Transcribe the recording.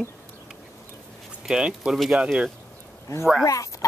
Okay, what do we got here? Wrath.